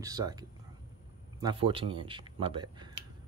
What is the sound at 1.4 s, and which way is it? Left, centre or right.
Speech, centre.